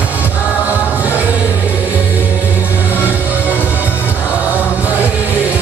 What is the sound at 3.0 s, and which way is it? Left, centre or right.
Music, right.